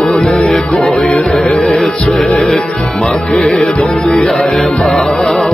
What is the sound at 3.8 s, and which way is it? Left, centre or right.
Music, centre.